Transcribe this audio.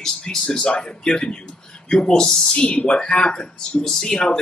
These pieces I have given you, you will see what happens. You will see how